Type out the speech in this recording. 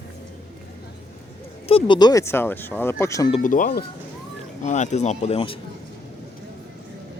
Тут будується, але що, але поки що не добудувалося. А, давайте знову подивимося.